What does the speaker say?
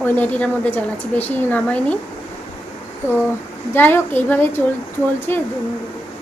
ওই নাইটিটার মধ্যে চালাচ্ছি, বেশি নামাইনি। তো যাই হোক, এইভাবে চলছে।